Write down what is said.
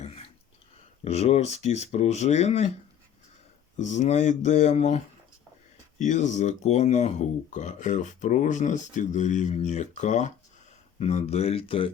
Жорсткість пружини знайдемо із закона Гука. F пружності дорівнює К на дельта.